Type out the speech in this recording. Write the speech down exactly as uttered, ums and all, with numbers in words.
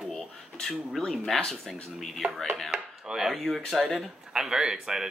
Two really massive things in the media right now. Oh, yeah. Are you excited? I'm very excited.